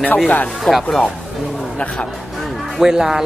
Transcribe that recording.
เข้ากันกลมกล่อมนะครับ เวลา